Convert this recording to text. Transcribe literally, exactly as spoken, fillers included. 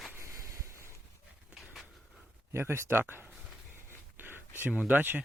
Якось так. Всім удачі.